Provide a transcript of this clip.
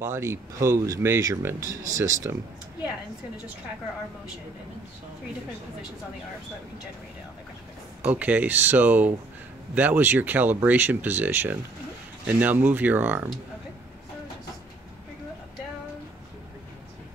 Body pose measurement system. Yeah, and it's going to just track our arm motion in three different positions on the arm so that we can generate it on the graphics. Okay, so that was your calibration position. And now move your arm. Okay, so just bring it up, down.